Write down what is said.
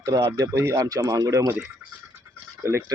तर अद्यापही आमच्या मांगोड्यामध्ये कलेक्टर.